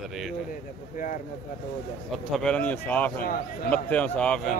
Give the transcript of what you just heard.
Rate है। प्यार मोहब्बत हो जाए। हत्थां पैरां दियां साफ हैं, मत्थे साफ हैं।